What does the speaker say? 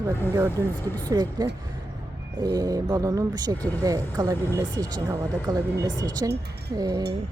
Bakın gördüğünüz gibi sürekli balonun bu şekilde kalabilmesi için, havada kalabilmesi için.